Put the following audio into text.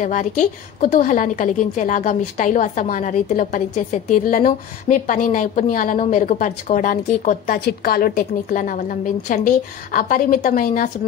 వారికి కుతూహలాన్ని కలిగించేలాగా మీ స్టైలు అసమాన రీతిలో పనిచేసే తీరులను, మీ పని నైపుణ్యాలను మెరుగుపరచుకోవడానికి కొత్త చిట్కాలు, టెక్నిక్లను అవలంబించండి. అపరిమితమైన.